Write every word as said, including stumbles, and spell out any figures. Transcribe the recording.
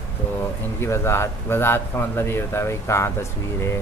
तो इनकी वजाहत वजाहत का मतलब ये होता है भाई कहाँ तस्वीर है।